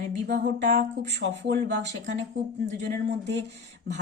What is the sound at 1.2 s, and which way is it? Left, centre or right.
Speech, right.